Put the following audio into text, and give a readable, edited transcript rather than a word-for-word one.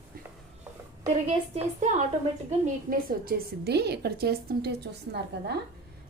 తిరిగేసి చేస్తే ఆటోమేటిక్గా నీట్నెస్ వచ్చేసిద్ది. ఇక్కడ చేస్తుంటే చూస్తున్నారు కదా.